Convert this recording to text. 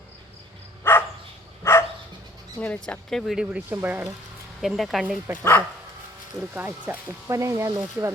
ഇങ്ങനെ ചക്ക വീടി പിടിക്കുമ്പോഴാണ് എന്റെ കണ്ണിൽപ്പെട്ടത് ഒരു കാഴ്ച. ഉപ്പനെ ഞാൻ നോക്കി.